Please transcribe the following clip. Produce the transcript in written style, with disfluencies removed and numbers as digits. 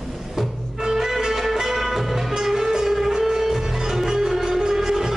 (no speech)